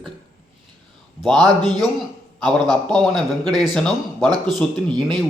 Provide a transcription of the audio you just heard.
வாதியும் அவரது அப்பாவான வெங்கடேசனும் வழக்கு சொத்தின் இணை